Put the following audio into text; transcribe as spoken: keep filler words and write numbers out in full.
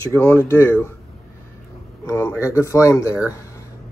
You're gonna wanna do, um, I got good flame there.